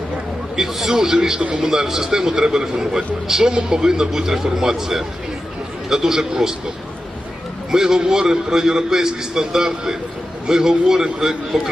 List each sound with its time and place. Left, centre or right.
0.5 s a man's voice: centre
1.4 s a man's voice: right
1.6 s a man's voice: centre
7.7 s a man's voice: centre